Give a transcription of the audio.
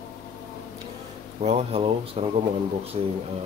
Well, hello. Sekarang gue mau unboxing.